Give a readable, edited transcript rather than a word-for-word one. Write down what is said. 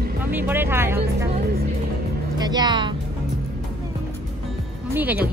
ມາມີບໍ່ໄດ້ຖ່າຍເອົາ ກະຢ່າ ມາມີກໍຢາກ